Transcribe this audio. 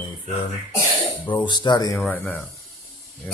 You feel me? Bro studying right now. You